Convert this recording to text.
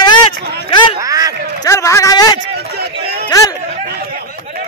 चल चल भाग आवेज चल।